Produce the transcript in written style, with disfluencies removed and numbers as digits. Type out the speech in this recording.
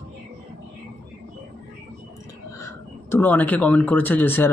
তোমরা অনেকে কমেন্ট করেছো যে স্যার।